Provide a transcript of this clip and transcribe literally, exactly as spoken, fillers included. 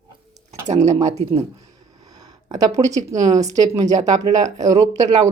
चांगल्या मातीतनं. आता पुढची स्टेप म्हणजे आता आपल्याला रोप तर लावलं.